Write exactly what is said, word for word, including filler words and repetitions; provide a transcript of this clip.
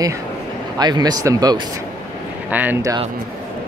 I've missed them both. And um,